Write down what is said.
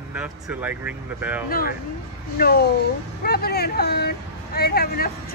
Enough to like ring the bell, No, right? no. Rub it in, hon. I'd have enough.